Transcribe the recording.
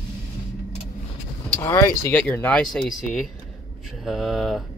Alright, so you got your nice AC, which,